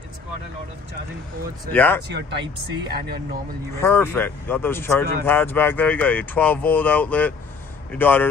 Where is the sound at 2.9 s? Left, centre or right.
Right.